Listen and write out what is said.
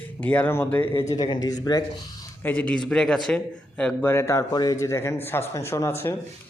গিয়ারের মধ্যে এই যে দেখেন ডিস্ক ব্রেক, এই যে ডিস্ক ব্রেক আছে একবারে। তারপরে এই যে দেখেন সাসপেনশন আছে।